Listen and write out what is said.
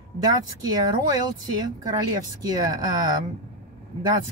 Датские роялти, королевские датские.